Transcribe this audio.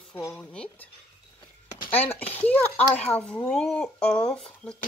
For it. And here I have row of, let me